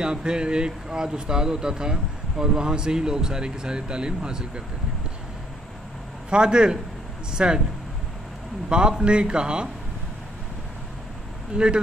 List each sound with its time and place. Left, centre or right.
0.0 s speech: right
6.3 s speech: right
8.6 s speech: right
11.5 s speech: right